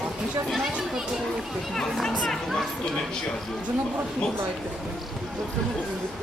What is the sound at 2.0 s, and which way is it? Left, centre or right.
Speech, centre.